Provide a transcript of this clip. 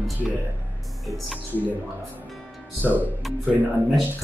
Here, it's really an honor for me. So, for an unmatched